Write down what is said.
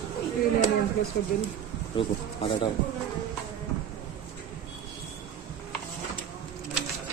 तीन onion plus का bill. रुको, आधा।